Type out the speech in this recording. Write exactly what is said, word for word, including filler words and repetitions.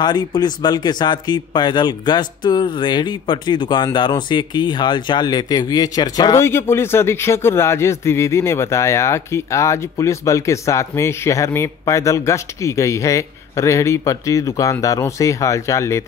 भारी पुलिस बल के साथ की पैदल गश्त, रेहड़ी पटरी दुकानदारों से की हालचाल लेते हुए चर्चा। हरदोई के पुलिस अधीक्षक राजेश द्विवेदी ने बताया कि आज पुलिस बल के साथ में शहर में पैदल गश्त की गई है। रेहड़ी पटरी दुकानदारों से हालचाल लेते।